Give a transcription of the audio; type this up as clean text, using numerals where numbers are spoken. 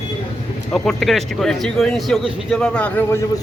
ও court থেকে registry করে registry করে নিচ্ছি, ওকে শুইতে পারবো 18 বছর।